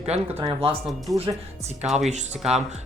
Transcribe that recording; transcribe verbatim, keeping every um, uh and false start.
Котра є власно дуже цікавою, цікавим.